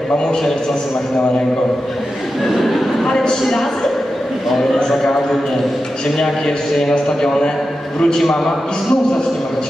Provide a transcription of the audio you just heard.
Mamusia niechcący machnęła ręką. Ale trzy razy? Oj, nie zagaduj mnie. Ziemniaki jeszcze nie nastawione. Wróci mama i znów zacznie machać.